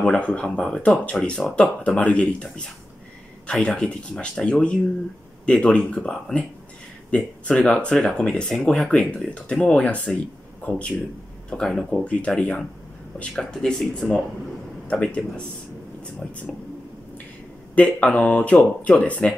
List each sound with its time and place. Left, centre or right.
0.0 s speech: centre
14.9 s speech: centre
17.7 s speech: centre